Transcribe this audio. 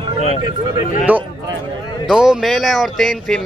दो मेल हैं और 3 फीमेल।